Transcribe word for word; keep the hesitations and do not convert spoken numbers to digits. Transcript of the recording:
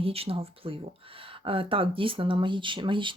Магічного впливу. Е, Так, дійсно, на магіч... магічний.